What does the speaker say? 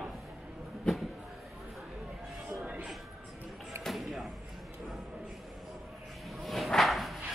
Yeah.